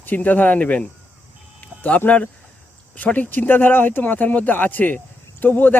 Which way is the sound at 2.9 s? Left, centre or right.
Left.